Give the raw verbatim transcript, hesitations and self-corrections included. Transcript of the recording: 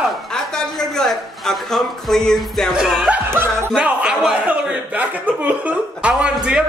I thought you were gonna be like a come clean sample. No, I want Hillary back in the booth. I want D M.